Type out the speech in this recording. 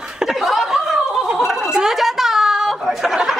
时间到。